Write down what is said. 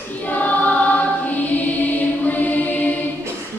Як і ми.